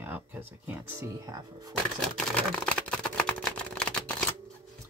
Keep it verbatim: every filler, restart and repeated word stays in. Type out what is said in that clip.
Out because I can't see half of what's up there.